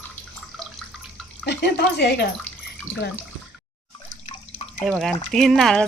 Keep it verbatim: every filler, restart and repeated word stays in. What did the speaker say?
थांब इकडं इकडं. हे बघा, आणि तीन नारळ.